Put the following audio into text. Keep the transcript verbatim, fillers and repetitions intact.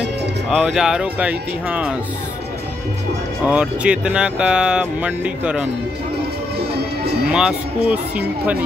औजारों का इतिहास और चेतना का मंडीकरण, मास्को सिम्फनी।